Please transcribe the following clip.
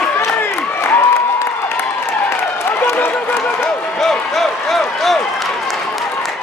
Go, go, go, go, go, go, go, go, go, go!